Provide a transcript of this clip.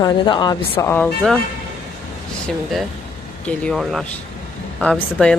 Tane de abisi aldı. Şimdi geliyorlar. Abisi dayan.